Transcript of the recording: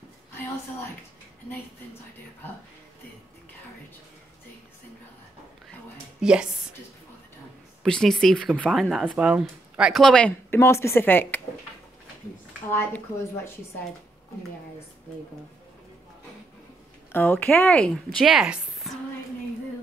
I also liked Nathan's idea about the carriage taking Cinderella away. Yes. Just before the dance. We just need to see if we can find that as well. Right, Chloe, be more specific. I like the colours, what she said on the eyes. There you go. Okay, Jess. I like Nathan's.